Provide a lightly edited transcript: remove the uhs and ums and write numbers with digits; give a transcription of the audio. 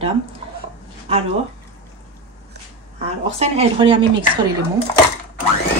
আরো। আর অকসাইন অ্যাড করি আমি মিক্স করি লিমু।